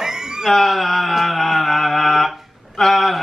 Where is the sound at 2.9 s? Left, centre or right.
Centre.